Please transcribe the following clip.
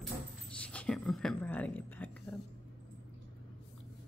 She can't remember how to get back up.